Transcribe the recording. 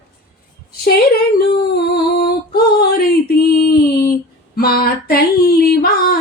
శరణు కోరితి మా తల్లి.